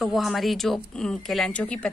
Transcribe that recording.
तो वो हमारी जो केलांचो की।